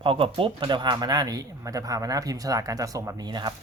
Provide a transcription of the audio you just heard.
พอกดปุ๊บมันจะพามาหน้านี้ มันจะพามาหน้าพิมพ์ฉลากการจัดส่งแบบนี้นะครับ